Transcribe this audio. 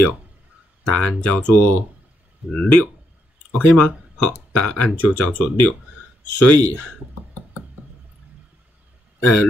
6，答案叫做6，OK 吗？好，答案就叫做6。所以，